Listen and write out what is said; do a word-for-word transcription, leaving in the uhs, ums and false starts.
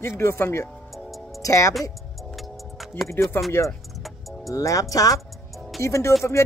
You can do it from your tablet. You can do it from your laptop. Even do it from your